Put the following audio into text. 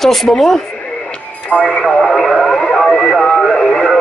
En ce moment?